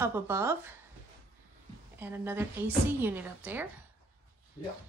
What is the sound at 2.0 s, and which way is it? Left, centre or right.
Speech, centre.